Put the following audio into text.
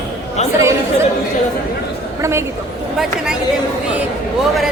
Sir, ಹೇಗಿತ್ತು sir? Madam, ಹೇಗಿತ್ತು? ತುಂಬಾ ಚೆನ್ನಾಗಿದೆ ಮೂವಿ. ಓವರ್.